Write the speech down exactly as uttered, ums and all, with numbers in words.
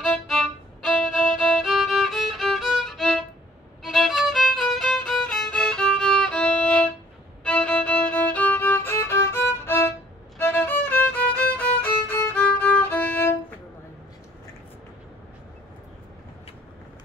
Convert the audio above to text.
Never mind.